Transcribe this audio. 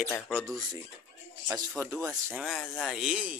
Para reproduzir. Mas se for duas fêmeas aí.